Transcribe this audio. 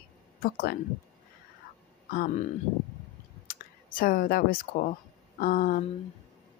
Brooklyn. So that was cool.